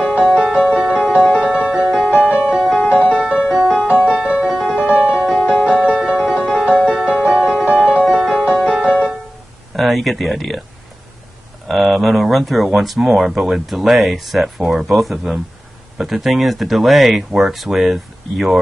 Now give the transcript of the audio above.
You get the idea. I'm going to run through it once more, but with delay set for both of them. But the thing is, the delay works with your